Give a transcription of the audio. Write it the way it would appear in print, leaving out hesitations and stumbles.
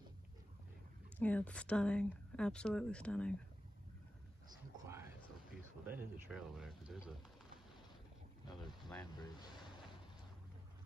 Yeah, it's stunning. Absolutely stunning. So quiet, so peaceful. That is a trail over there because there's another land bridge.